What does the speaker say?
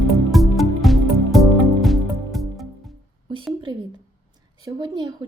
Усім привіт! Сьогодні я хочу